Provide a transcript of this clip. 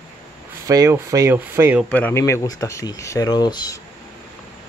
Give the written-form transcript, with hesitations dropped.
Feo, feo, feo, pero a mí me gusta así, 02.